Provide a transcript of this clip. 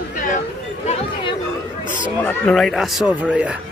Someone acting the right ass over here.